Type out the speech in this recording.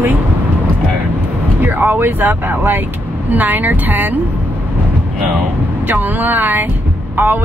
Tired. You're always up at like 9 or 10? No. Don't lie. Always.